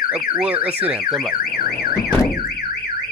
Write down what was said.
A sirene também.